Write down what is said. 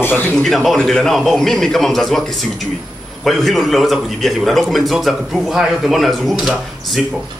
Utaratibu mwingine ambao anaendelea nao ambao mimi kama mzazi wake siujui. Kwa hiyo hilo ndilo naweza kujibia hivyo, na documents zote za kuprove haya yote ambayo nazungumza zipo.